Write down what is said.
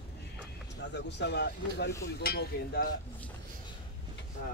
Ndaza gusaba nubwo ariko bigomba kugenda.